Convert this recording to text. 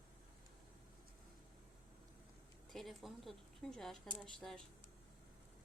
Telefonu da tutunca arkadaşlar.